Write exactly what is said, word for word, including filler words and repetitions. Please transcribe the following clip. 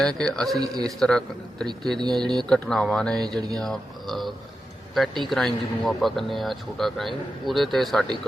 ہے کہ اسیں اس طرح طریقے دیاں جیہڑیاں گھٹناواں نیں، جیہڑیاں پیٹی کرائم جیہنوں آپاں کہندے آ، چھوٹا کرائم، اوہدے تے ساڈی۔